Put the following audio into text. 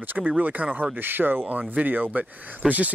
It's going to be really kind of hard to show on video, but there's just